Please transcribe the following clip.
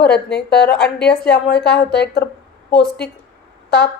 भरत नाही. तर अंडी असल्यामुळे काय होतं, एकतर पौष्टिकता.